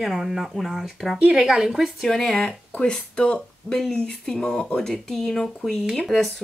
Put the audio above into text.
Mia nonna un'altra. Il regalo in questione è questo bellissimo oggettino qui. Adesso